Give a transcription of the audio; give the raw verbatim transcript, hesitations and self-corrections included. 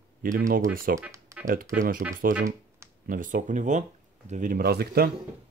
или много високо. Ето, пример, ще го сложим на високо ниво, да видим разликата.